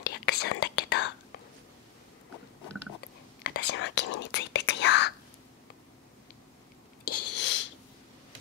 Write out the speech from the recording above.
リアクションだけど、私も君についてくよ。いい？